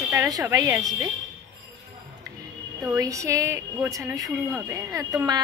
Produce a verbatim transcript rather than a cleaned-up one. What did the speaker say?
তারা সবাই আসবে। তো এসে গোছানো শুরু হবে। তো মা।